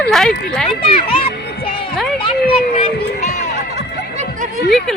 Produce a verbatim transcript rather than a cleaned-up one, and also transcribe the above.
લાયકી લાયકી લાયકી. બીક.